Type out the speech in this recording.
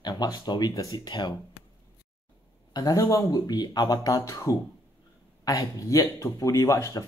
And what story does it tell? Another one would be Avatar 2. I have yet to fully watch the